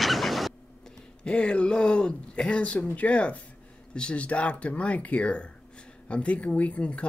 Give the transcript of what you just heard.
Hello, Handsome Jeff. This is Dr. Mike here. I'm thinking we can come.